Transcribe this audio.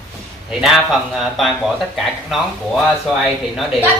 Thì đa phần toàn bộ tất cả các nón của Shoei thì nó đều.